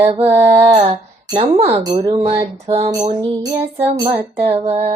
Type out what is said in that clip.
ನಮ್ಮ ಗುರುಮಧ್ವ ಮುನಿಯ ಸಮ್ಮತವ.